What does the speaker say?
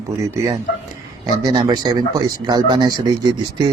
Po dito yan. And then number 7 po is galvanized rigid steel.